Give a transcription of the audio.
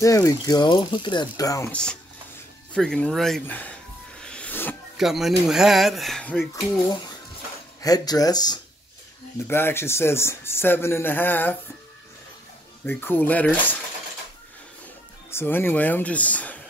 There we go. Look at that bounce. Freaking right. Got my new hat. Very cool. Headdress. In the back it says 7.5. Very cool letters. So anyway, I'm just